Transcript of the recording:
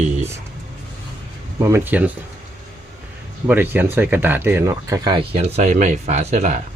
ว่ามันเขียน บ่ได้เขียนใส่กระดาษเด้เนาะคล้ายๆเขียนใส่ไม้ฝาเสลา